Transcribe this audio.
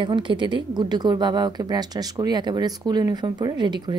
এখন খেতে দিই। গুড্ডুকে ওর বাবা ওকে ব্রাশ ট্রাশ করিয়ে একেবারে স্কুল ইউনিফর্ম পরে রেডি করে।